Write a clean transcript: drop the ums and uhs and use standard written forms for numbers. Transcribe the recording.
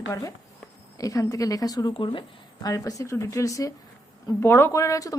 পারবে। এখান থেকে লেখা শুরু করবে। আর এর পাশে একটু ডিটেলসে বড় করে রয়েছে।